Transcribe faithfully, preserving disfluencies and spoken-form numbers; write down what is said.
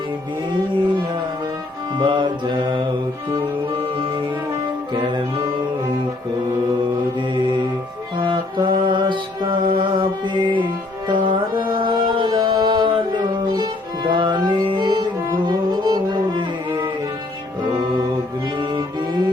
বীণা বাজাও তুমি কেমন করে, আকাশ কাঁপে তারার আলোর গানের ঘোরে। অগ্নি।